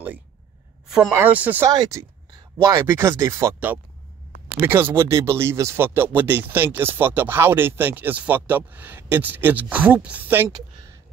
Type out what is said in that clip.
From our society. Why? Because they fucked up. Because what they believe is fucked up, what they think is fucked up, how they think is fucked up. It's group think.